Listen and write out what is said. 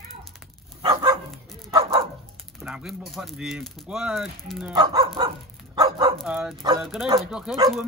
Làm cái bộ phận gì có cái đấy để cho khế chua.